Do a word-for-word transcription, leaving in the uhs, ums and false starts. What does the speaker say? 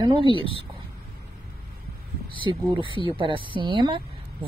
No risco. Seguro o fio para cima.